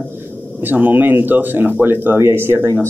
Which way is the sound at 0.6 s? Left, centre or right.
Right.